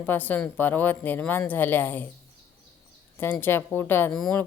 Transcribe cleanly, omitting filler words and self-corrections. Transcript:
पासून पर्वत निर्माण झाले आहेत. त्यांच्या पोटात मूळ.